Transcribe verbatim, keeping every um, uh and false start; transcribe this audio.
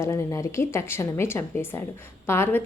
తలని నరికి తక్షణమే చంపేశాడు. పార్వతి.